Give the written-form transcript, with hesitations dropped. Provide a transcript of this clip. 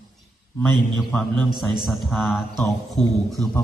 ไม่มีความเลื่อมใสศรัทธาต่อครูคือพระ